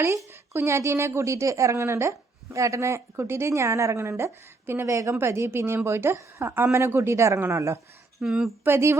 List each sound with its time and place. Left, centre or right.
0.0 s a woman's voice: right
8.2 s speech: centre
8.6 s a woman's voice: right